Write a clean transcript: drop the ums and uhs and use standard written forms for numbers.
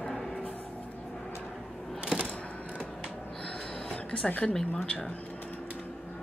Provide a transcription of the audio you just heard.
I guess I could make matcha.